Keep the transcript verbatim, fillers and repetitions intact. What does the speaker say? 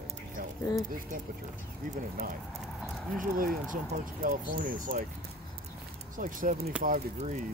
In California, this temperature, even at night. Usually in some parts of California, it's like it's like seventy-five degrees.